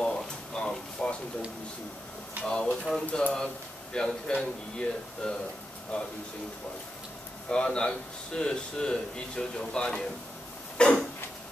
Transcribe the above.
华盛顿 DC，我参加2天1夜的旅行团，那是1998年。